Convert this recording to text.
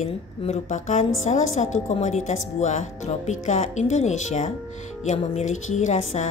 Merupakan salah satu komoditas buah tropika Indonesia yang memiliki rasa